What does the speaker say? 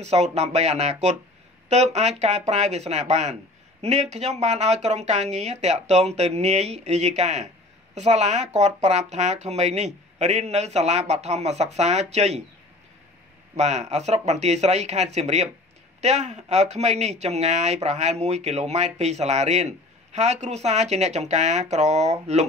សូត្រដើម្បីអនាគតទើបអាចកែប្រែវាសនាបាន។ នាងខ្ញុំបានឲ្យក្រុមការងារតាក់ទងទៅនាយយិកាសាលា គាត់ប្រាប់ថាក្មេងនេះរៀននៅសាលាបឋមសិក្សាជ័យ បាទ ស្រុកបន្ទាយស្រី ខេត្តសៀមរាប។ ផ្ទះក្មេងនេះចម្ងាយប្រហែល1គីឡូម៉ែត្រពីសាលារៀន ហើយគ្រួសារជាអ្នកចំការក្រលំ។